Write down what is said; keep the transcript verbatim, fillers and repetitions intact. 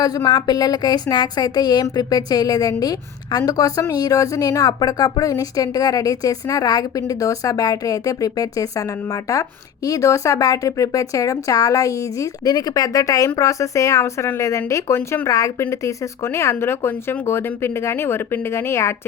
రోజు మా పిల్లలకి స్నాక్స్ అయితే ఏం ప్రిపేర్ చేయలేదండి. అందుకోసం ఈరోజు నేను అప్పటికప్పుడు ఇన్స్టెంట్గా రెడీ చేసిన రాగిపిండి దోశ బ్యాటరీ అయితే ప్రిపేర్ చేశాను అనమాట. ఈ దోశ బ్యాటరీ ప్రిపేర్ చేయడం చాలా ఈజీ. దీనికి పెద్ద టైం ప్రాసెస్ ఏం అవసరం లేదండి. కొంచెం రాగిపిండి తీసేసుకొని అందులో కొంచెం గోధుమ పిండి కానీ వరిపిండి కానీ యాడ్.